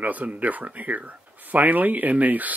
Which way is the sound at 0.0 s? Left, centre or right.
Right.